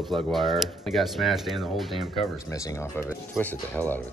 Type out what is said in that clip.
Plug wire. It got smashed and the whole damn cover's missing off of it. Twisted the hell out of it.